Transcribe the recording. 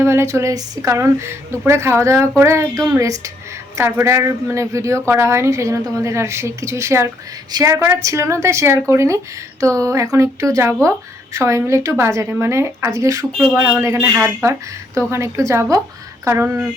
বেলায় চলে এসেছি, কারণ দুপুরে খাওয়া দাওয়া করে একদম রেস্ট, তারপরে আর মানে ভিডিও করা হয়নি, সেই জন্য তোমাদের আর সেই কিছুই শেয়ার শেয়ার করার ছিল না, তাই শেয়ার করিনি। তো এখন একটু যাব সবাই মিলে একটু বাজারে, মানে আজকে শুক্রবার আমাদের এখানে হাটবার, তো ওখানে একটু যাব, কারণ।